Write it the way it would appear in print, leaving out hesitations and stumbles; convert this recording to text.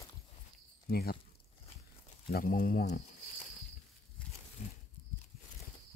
นี่ครับ ดอกม่วงๆ